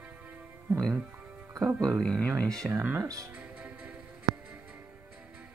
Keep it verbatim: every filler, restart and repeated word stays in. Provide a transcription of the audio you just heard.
Um lindo cavalinho em chamas.